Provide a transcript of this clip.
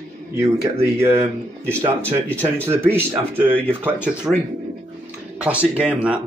You get the you turn into the beast after you've collected 3. Classic game that.